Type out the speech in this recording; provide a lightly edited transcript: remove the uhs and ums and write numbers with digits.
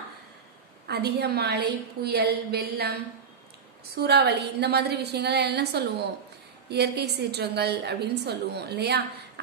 அதிக மழை, புயல், வெள்ளம், சூறாவளி, இந்த மாதிரி விஷயங்களை என்ன சொல்லுவோம்? இயற்கை சீற்றங்கள் அப்படின்னு சொல்லுவோம் இல்லையா?